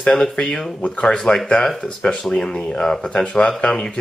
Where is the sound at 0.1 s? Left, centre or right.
Centre.